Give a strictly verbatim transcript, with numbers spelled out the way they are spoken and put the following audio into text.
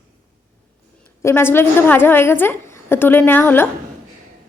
এই মাছগুলো কিন্তু ভাজা হয়ে গেছে, তো তুলে নেওয়া হলো।